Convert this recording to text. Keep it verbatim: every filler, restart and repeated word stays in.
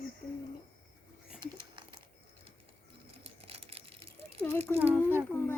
കിട്ടുന്നില്ല. കുഞ്ഞു.